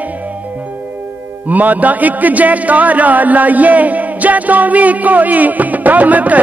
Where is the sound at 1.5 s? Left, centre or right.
Right.